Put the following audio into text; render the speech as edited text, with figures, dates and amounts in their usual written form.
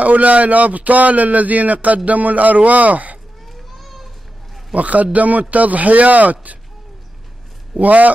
هؤلاء الأبطال الذين قدموا الأرواح وقدموا التضحيات.